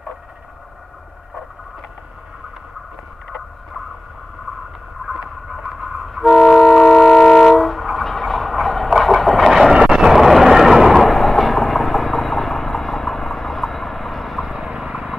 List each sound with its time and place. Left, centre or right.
3.3 s vehicle: centre
5.0 s a sound: centre
5.9 s train: centre
9.5 s vehicle: centre
9.8 s a sound: centre
14.5 s vehicle: centre